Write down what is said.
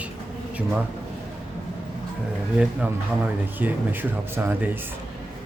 Cuma. Vietnam Hanoi'deki meşhur hapishanedeyiz.